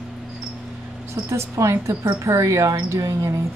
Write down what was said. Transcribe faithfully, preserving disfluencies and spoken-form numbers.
So at this point, the purpurea aren't doing anything.